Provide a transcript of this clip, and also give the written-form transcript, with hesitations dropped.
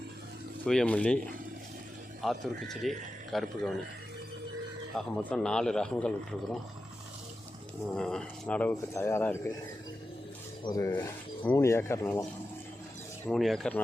தூயமல்லி, ஆத்தூர் கிச்சடி, கருப்பு கவுனி. ஆக மொத்தம் 4 ரகங்கள் விட்டுருக்குறோம். நடவுக்கு தயாராக இருக்குது. ஒரு 3 ஏக்கர் நிலம், 3 ஏக்கர்.